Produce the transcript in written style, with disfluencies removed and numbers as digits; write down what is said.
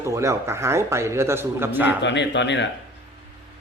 ตัวแล้วก็หายไปเหลือแต่0กับ นี่ 3 ตอนนี้แหละ